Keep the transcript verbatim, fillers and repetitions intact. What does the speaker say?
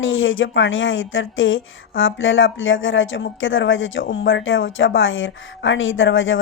आणि हे जे पाणी आहे तर ते आपल्याला आपल्या घराच्या मुख्य दरवाजाच्या उंबरठ्याच्या बाहेर आणि दरवाजावर.